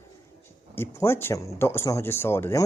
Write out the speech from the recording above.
І потім до основного дієслова додаємо.